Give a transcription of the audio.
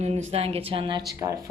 Önünüzden geçenler çıkar.